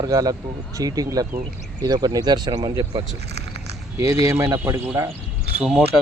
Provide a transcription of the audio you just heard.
వర్గాలకు చీటింగ్లకు ఇది ఒక నిదర్శనం అని చెప్పచ్చు. ఏది ఏమైనప్పటికీ కూడా సుమోటో.